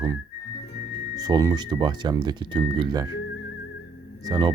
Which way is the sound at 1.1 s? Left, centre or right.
Centre.